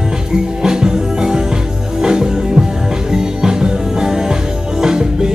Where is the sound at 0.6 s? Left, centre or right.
Centre.